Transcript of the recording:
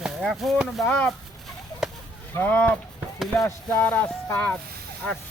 এখন বাপ সব প্লাস্টার আর ছাদ আর।